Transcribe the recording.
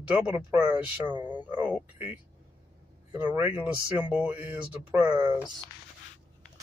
Double the prize shown. Oh, okay. And the regular symbol is the prize.